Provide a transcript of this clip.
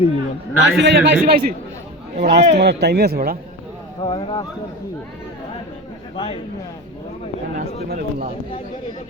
পাইছি ভাইয়া, পাইছি পাইছি। এবার আসতে মারার টাইম আছে বড়া। আসতে মারে লাভ।